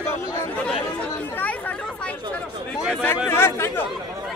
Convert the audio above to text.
Guys, हटो side चलो।